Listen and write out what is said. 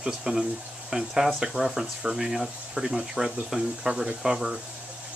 Just been a fantastic reference for me. I've pretty much read the thing cover to cover.